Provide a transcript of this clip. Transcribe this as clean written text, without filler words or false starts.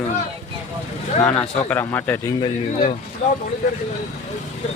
નાના છોકરા માટે ઢીંગલિયું જો.